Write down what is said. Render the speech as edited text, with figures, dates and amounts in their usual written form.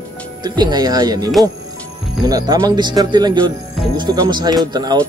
Titing hayahayan nimo. Muna tamang diskarte lang gyud. Kung gusto ka masayod, tan-aw.